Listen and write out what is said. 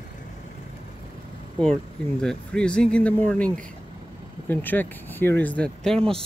Or in the freezing in the morning. You can check, here is the thermos.